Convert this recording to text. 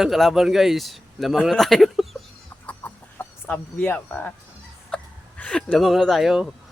Ang kalaban guys. Lamang na tayo. Sabya pa. Lamang na tayo.